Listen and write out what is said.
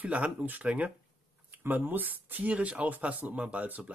Viele Handlungsstränge. Man muss tierisch aufpassen, um am Ball zu bleiben.